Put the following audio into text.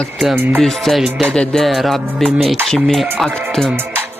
Aktım. Düz secdede de Rabbime içimi aktım.